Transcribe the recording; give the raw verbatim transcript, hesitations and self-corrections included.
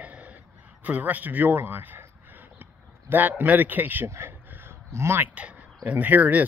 For the rest of your life, that medication might, and here it is.